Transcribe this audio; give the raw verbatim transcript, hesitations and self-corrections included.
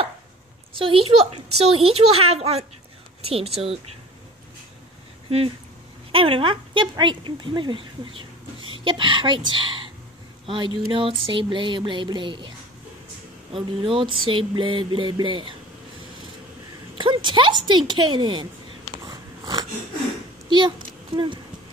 So each will so each will have on team. So hmm. Anyway, huh? Yep, right. Yep, right. I do not say blah blah blah. I do not say blah blah blah. Contestant cannon. Yeah.